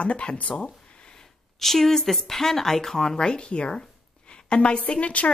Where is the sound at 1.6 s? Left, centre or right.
Centre.